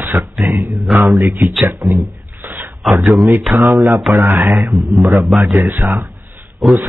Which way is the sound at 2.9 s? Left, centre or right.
Right.